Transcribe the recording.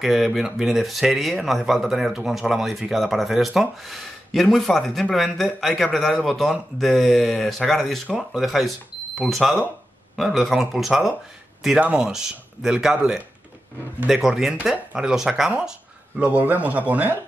Que viene de serie, no hace falta tener tu consola modificada para hacer esto. Y es muy fácil, simplemente hay que apretar el botón de sacar disco, lo dejáis pulsado, ¿no? Lo dejamos pulsado, tiramos del cable de corriente, ahora lo sacamos, lo volvemos a poner.